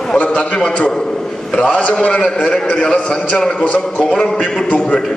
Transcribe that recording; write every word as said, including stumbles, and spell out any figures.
వాళ్ళ తండ్రి మంచోడు. రాజమౌళి అనే డైరెక్టర్ ఇలా సంచలనం కోసం కొమరం భీము టోపీ పెట్టిండు.